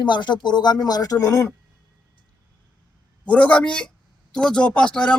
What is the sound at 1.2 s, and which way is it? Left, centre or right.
Speech, left.